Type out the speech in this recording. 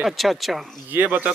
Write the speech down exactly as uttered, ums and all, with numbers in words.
अच्छा अच्छा। ये बच्चा।